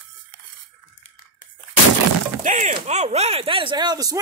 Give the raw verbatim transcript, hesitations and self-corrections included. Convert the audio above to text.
Damn! All right, that is a hell of a swing.